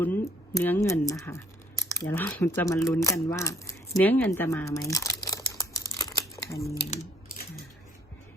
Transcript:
เนื้อเงินนะคะ เดี๋ยวเราจะมาลุ้นกันว่า เนื้อเงินจะมาไหม อันนี้